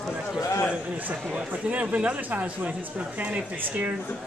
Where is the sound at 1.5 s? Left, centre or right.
Right.